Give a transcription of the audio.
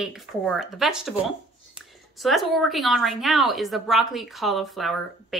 For the vegetable. So that's what we're working on right now is the broccoli cauliflower bake.